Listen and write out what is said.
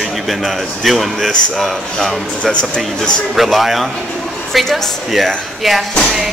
You've been doing this. Is that something you just rely on? Fritos? Yeah. Yeah.